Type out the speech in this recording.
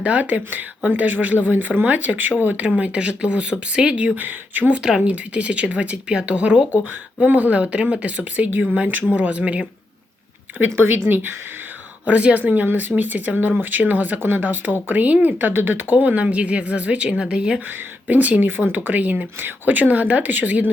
Дати вам теж важливу інформацію, якщо ви отримаєте житлову субсидію, чому в травні 2025 року ви могли отримати субсидію в меншому розмірі. Відповідні роз'яснення в нас містяться в нормах чинного законодавства України та додатково нам їх, як зазвичай, надає Пенсійний фонд України. Хочу нагадати, що згідно